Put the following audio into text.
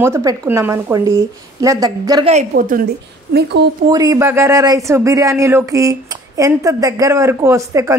మూత పెట్టుకున్నాం అనుకోండి, ఇలా దగ్గరగా అయిపోతుంది. మీకు పూరి, బగారా రైస్, బిర్యానీలోకి ఎంత దగ్గర వరకు వస్తే.